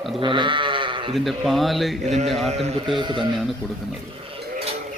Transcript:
അതുപോലെ ഇതിന്റെ പാല് ഇതിന്റെ ആട്ടിൻകുട്ടികൾക്ക് തന്നെയാണ് കൊടുക്കുന്നത്.